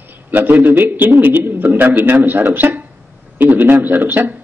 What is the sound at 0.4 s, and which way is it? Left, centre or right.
A man's voice, right.